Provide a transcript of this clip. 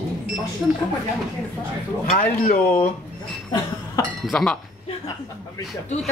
Ach stimmt, guck mal, die haben eine kleine Flasche. Hallo! Sag mal. Du,